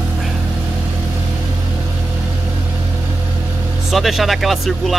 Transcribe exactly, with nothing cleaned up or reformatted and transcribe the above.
Só deixar daquela circulada.